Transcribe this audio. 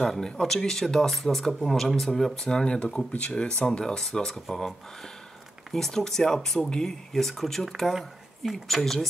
Czarny. Oczywiście do oscyloskopu możemy sobie opcjonalnie dokupić sondę oscyloskopową. Instrukcja obsługi jest króciutka i przejrzysta.